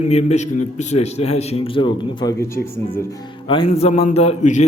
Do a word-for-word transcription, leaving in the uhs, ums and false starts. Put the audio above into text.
yirmi beş günlük bir süreçte her şeyin güzel olduğunu fark edeceksinizdir. Aynı zamanda ücretsiz